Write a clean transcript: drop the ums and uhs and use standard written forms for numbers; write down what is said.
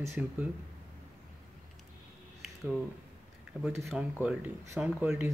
Simple. So about the sound quality, sound quality is